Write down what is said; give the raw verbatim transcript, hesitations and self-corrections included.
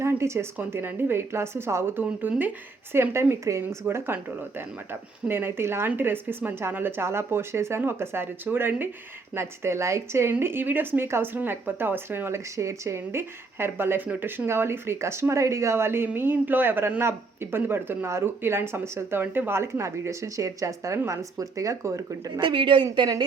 ఇలాంటివి చేసుకొని తినండి, వెయిట్ లాస్ సాగుతూ ఉంటుంది. సేమ్ టైం మీ క్రేవింగ్స్ కూడా కంట్రోల్ అవుతాయి అనమాట. నేనైతే ఇలాంటి రెసిపీస్ మన ఛానల్లో చాలా పోస్ట్ చేశాను, ఒకసారి చూడండి. నచ్చితే లైక్ చేయండి. ఈ వీడియోస్ మీకు అవసరం లేకపోతే అవసరమైన వాళ్ళకి షేర్ చేయండి. Herbal life nutrition కావాలి, free customer ID కావాలి, మీ ఇంట్లో ఎవరన్నా ఇబ్బంది పడుతున్నారు ఇలాంటి సమస్యలతో అంటే వాళ్ళకి నా వీడియోస్ షేర్ చేస్తారని మనస్ఫూర్తిగా కోరుకుంటున్నాను. వీడియో ఇంతేనండి.